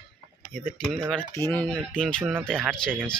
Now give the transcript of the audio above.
এদের টিমটা এবার 3-0-তে হারছে।